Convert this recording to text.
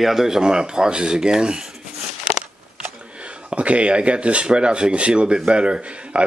The others, I'm going to pause this again. Okay, I got this spread out so you can see a little bit better.